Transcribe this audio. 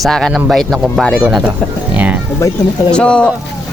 Sa akin ng bait ng kumpare ko na to. Yan. Mabait naman talaga. So,